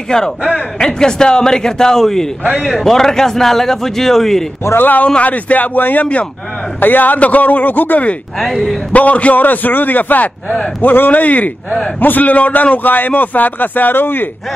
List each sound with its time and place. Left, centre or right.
0.1 s a man's voice: centre
4.7 s a man's voice: left
5.0 s a man's voice: left
5.8 s a man's voice: left
8.9 s a man's voice: left
10.8 s a man's voice: left